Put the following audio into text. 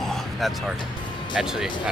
That's hard. Actually,